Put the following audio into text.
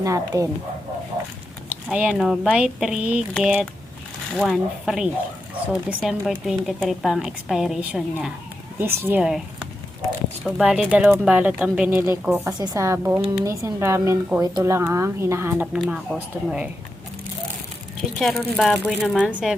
Natin. Ayan o, buy 3, get 1 free. So, December 23 pa ang expiration niya this year. So, bali dalawang balot ang binili ko kasi sa buong Nissin Ramen ko, ito lang ang hinahanap ng mga customer. Chicharon baboy naman,